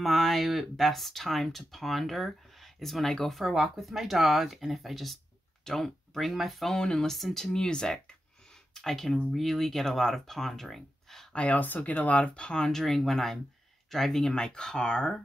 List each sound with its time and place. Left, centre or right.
0.0 s speech: centre
3.3 s speech: centre
5.6 s speech: centre
6.1 s speech: centre
6.7 s speech: centre
7.1 s speech: centre
7.5 s speech: centre
11.3 s speech: left
12.2 s speech: left
12.6 s speech: centre
14.3 s speech: left